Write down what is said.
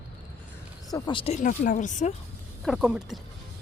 So first ಎಲ್ಲ flowers ಕಡ್ಕೊಂಬಿಡ್ತೀನಿ.